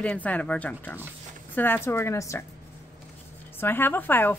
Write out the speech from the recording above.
Inside of our junk journal. So that's where we're going to start. So I have a file.